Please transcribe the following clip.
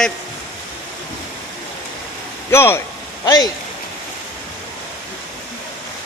よい、はい。